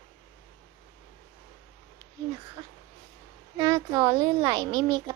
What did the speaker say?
นี่นะคะ หน้าจอลื่นไหลไม่มีกระ